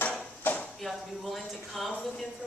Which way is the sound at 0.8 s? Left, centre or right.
Centre.